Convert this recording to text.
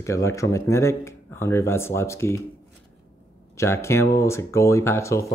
Electromagnetic, Andrei Vasilevskiy, Jack Campbell. It's a goalie pack so far.